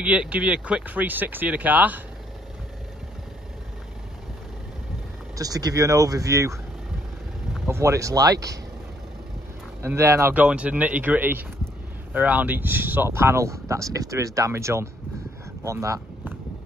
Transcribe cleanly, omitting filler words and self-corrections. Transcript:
Give you a quick 360 of the car, just to give you an overview of what it's like, and then I'll go into the nitty gritty around each sort of panel. That's if there is damage on that.